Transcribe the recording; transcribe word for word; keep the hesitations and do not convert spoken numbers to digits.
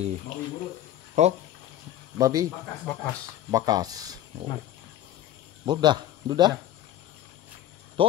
Oh, babi? Bakas. Bakas. Oh. Udah, udah. Ya.